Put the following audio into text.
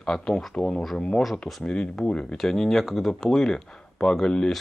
О том, что он уже может усмирить бурю. Ведь они некогда плыли по